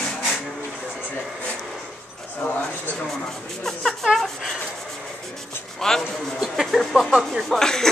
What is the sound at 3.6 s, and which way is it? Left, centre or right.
Speech, centre.